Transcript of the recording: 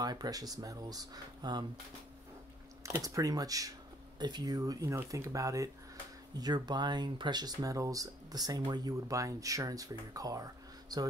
Buy precious metals. It's pretty much, if you think about it, you're buying precious metals the same way you would buy insurance for your car. So